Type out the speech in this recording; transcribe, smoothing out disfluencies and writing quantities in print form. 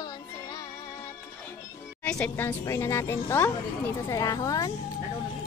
Ang sarap. Guys, I-transfer na natin to dito sa dahon.